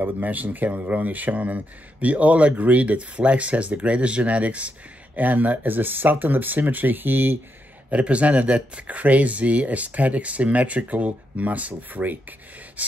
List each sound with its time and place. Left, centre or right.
0.0 s speech: right
7.9 s speech: right